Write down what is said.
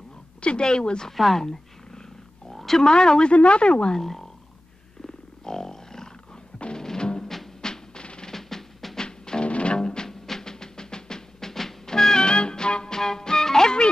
Today was fun. Tomorrow is another one. Every